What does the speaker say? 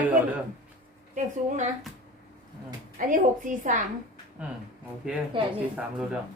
เอาเด้อ เต็งสูงนะ อืม อันนี้643 อืมโอเค แค่นี้ 643รู้เรื่อง